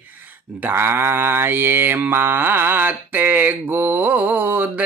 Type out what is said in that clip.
दाए माते गोद।